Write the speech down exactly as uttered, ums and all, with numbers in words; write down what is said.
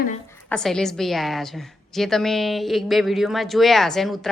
આ શૈલેષભાઈ આવ્યા છે, જે તમે એક બે વિડીયોમાં જોયા હશે. એનું.